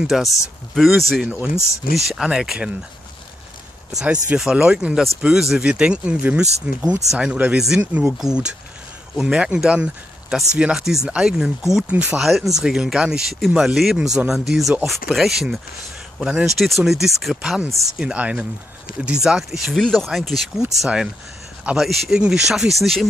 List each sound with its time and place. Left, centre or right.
0.0 s speech: centre
1.2 s speech: right
2.0 s speech: centre
3.9 s speech: centre
7.8 s speech: right
8.2 s speech: centre
11.9 s speech: centre
12.2 s speech: centre
16.5 s speech: centre
17.4 s speech: centre
19.8 s speech: centre